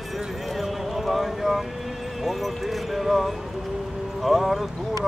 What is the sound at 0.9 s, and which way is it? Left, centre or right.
Clip-clop, centre.